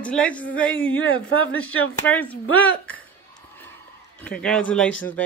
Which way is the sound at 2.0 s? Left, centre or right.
Centre.